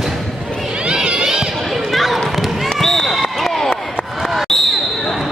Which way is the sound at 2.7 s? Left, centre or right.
Centre.